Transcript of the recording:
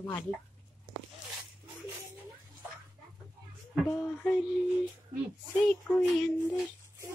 तुम्हारी। बाहर से कोई अंदर।